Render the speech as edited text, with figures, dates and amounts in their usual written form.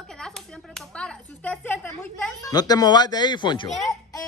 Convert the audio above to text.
Que el lazo siempre topara. Si usted siente muy tenso. No te movas de ahí, Foncho.